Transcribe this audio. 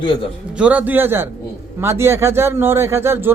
2000। জোড়া 2000, মাদি 1000, নর 1000, জোড়া।